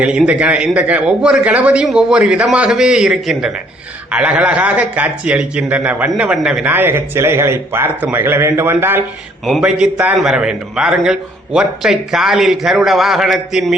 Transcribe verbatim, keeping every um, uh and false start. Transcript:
இந்த க இந்த க- ஒவ்வொரு கணபதியும் ஒவ்வொரு விதமாகவே இருக்கின்றன. அழகழகாக காட்சி அளிக்கின்றன. வண்ண வண்ண விநாயகர் சிலைகளை பார்த்து மகிழ வேண்டுமென்றால் மும்பைக்குத்தான் வர வேண்டும். வாருங்கள். ஒற்றை காலில் கருட வாகனத்தின்.